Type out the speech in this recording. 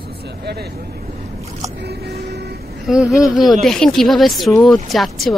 হো হো হো, দেখেন কিভাবে স্রোত যাচ্ছে।